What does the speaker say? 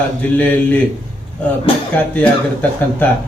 ಜಿಲ್ಲೆಯಲ್ಲಿ ಪ್ರಖ್ಯಾತಿಯಾಗಿರ್ತಕ್ಕಂಥ.